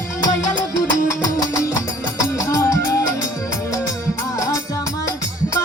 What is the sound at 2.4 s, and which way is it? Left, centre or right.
Music, left.